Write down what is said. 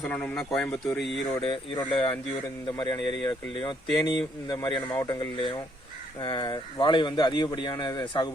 சொல்லணும்னா கோயம்புத்தூர், ஈரோடுல அந்தியூர் இந்த மாதிரியான ஏரியாக்கள்லையும், தேனி இந்த மாதிரியான மாவட்டங்கள்லையும் வாழை வந்து அதிகப்படியான சாகுபடி.